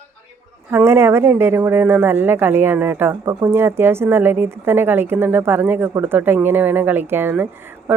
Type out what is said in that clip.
അങ്ങനെ അവർ രണ്ടുപേരും കൂടെ ഇരുന്ന് നല്ല കളിയാണ് കേട്ടോ. അപ്പോൾ കുഞ്ഞിന് അത്യാവശ്യം നല്ല രീതിയിൽ തന്നെ കളിക്കുന്നുണ്ട്. പറഞ്ഞൊക്കെ കൊടുത്തോട്ടെ ഇങ്ങനെ വേണം കളിക്കാനെന്ന്.